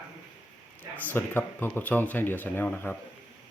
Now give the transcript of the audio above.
สวัสดีครับพบกับช่องช่างเดียว Channel นะครับ